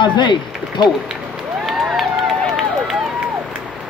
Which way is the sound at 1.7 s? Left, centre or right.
Centre.